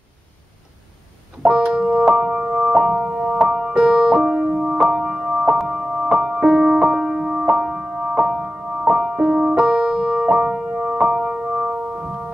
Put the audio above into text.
(no speech)